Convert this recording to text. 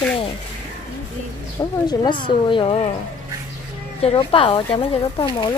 Nè. Ôi, chỉ mất xu rồi. Cho nó bảo, cho mấy cho nó bảo mỏ.